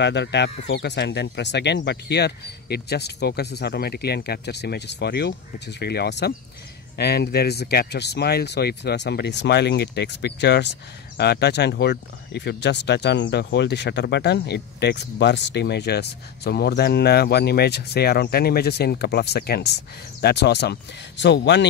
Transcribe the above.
Rather tap to focus and then press again, but here it just focuses automatically and captures images for you, which is really awesome. And there is a capture smile, so if somebody is smiling, it takes pictures. Touch and hold, if you just touch and hold the shutter button, it takes burst images, so more than one image, say around 10 images in a couple of seconds. That's awesome. So one